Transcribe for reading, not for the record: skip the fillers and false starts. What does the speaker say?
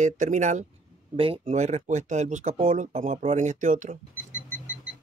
Terminal. Ven, no hay respuesta del buscapolos. Vamos a probar en este otro.